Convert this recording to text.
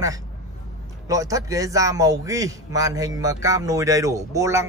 Này. Nội thất ghế da màu ghi, màn hình mà cam nùi đầy đủ, vô lăng.